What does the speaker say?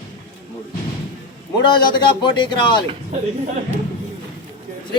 మూడో జతగా పోటీకి రావాలి. శ్రీ.